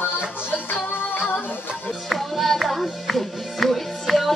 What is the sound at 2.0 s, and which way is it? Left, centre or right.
Music, centre.